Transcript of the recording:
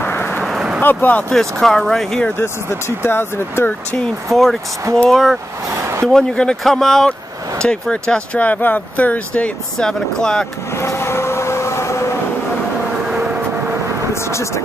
About this car right here, this is the 2013 Ford Explorer, the one you're going to come out, take for a test drive on Thursday at 7 o'clock. This is just a